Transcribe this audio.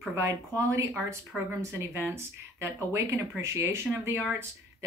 Provide quality arts programs and events that awaken appreciation of the arts, that